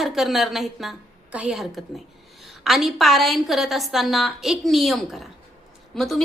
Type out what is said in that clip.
करणार नाहीत ना, काही हरकत नाही. आणि पारायण करत असताना एक नियम करा. मग तुम्ही.